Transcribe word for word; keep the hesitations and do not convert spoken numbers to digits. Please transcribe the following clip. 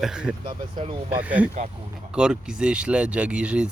Na weselu u Materka, kurwa. Korki ze śledzia Giżycka.